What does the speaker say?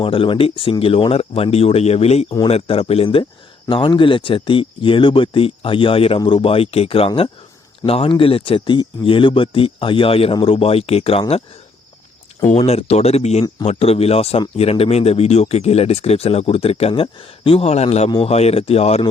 Model வண்டி, single owner. வண்டியுடைய விலை ஓனர் தரப்பிலிருந்து 4,75,000 ரூபாய் கேட்குறாங்க. 4,75,000 ரூபாய் கேட்குறாங்க. ஓனர் தொடர்பு எண் மற்றும் விலாசம் இரண்டுமே இந்த வீடியோக்கு கீழே டிஸ்கிரிப்ஷனில் கொடுத்துருக்காங்க. நியூ ஹாலாண்டில் 3600.